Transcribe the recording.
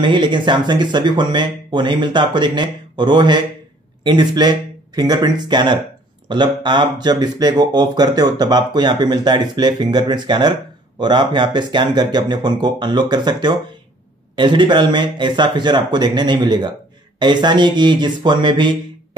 में ही, लेकिन सैमसंग के सभी फोन में वो नहीं मिलता आपको देखने, और वो है in display fingerprint scanner. मतलब आप जब डिस्प्ले को ऑफ करते हो तब आपको यहाँ पे मिलता है display fingerprint scanner, और आप यहाँ पे स्कैन करके अपने फोन को अनलॉक कर सकते हो। एलसीडी पैनल में ऐसा फीचर आपको देखने नहीं मिलेगा। ऐसा नहीं कि जिस फोन में भी